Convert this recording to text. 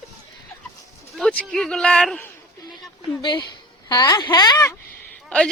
পুচকিগুলার হ্যাঁ হ্যাঁ। ওই।